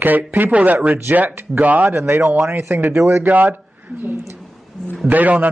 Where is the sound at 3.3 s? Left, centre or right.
Right.